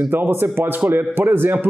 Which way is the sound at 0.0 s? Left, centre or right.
Right.